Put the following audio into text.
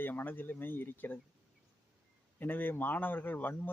மனதிலுமே இருக்கிறது. எனவே மாணவர்கள் வன்முறை.